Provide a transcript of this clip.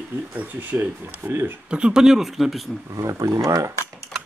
И очищайте. Видишь? Так тут по-нерусски написано. Я понимаю.